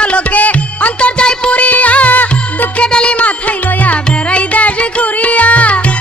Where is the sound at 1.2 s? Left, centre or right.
Left.